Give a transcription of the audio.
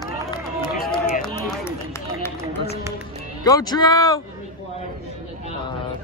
Let's go, Drew!